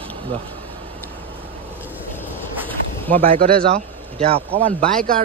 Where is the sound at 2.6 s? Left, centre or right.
Centre.